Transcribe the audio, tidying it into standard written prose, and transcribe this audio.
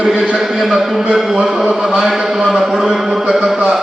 ಶಕ್ತಿಯನ್ನ ತುಂಬಬೇಕು, ಹೊಸ ಹೊಸ ನಾಯಕತ್ವವನ್ನು ಕೊಡಬೇಕು ಅಂತಕ್ಕಂಥ.